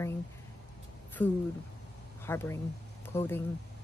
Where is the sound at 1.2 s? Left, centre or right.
Centre.